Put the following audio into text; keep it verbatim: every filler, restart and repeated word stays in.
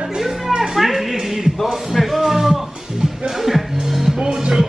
You said, right? Easy, easy, easy. Don't smash. No, no, no. Okay. Mojo.